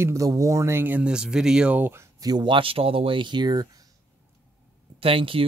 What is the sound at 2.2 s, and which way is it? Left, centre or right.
Speech, right.